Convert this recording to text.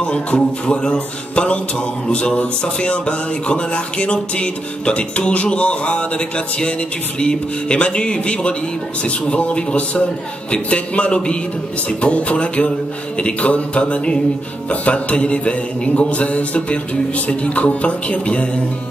En couple ou alors pas longtemps, nous autres, ça fait un bail qu'on a largué nos petites. Toi t'es toujours en rade avec la tienne et tu flippes. Et Manu, vivre libre, c'est souvent vivre seul. T'es peut-être mal au bide, mais c'est bon pour la gueule. Et déconne pas Manu, va pas te tailler les veines, une gonzesse de perdu, c'est 10 copains qui reviennent.